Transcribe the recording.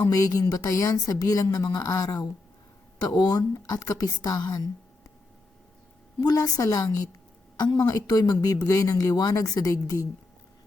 Ang magiging batayan sa bilang ng mga araw, taon at kapistahan. Mula sa langit, ang mga ito'y magbibigay ng liwanag sa daigdig.